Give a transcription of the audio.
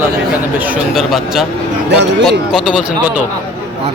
এখানে বেশ সুন্দর বাচ্চা। কত বলছেন? কত?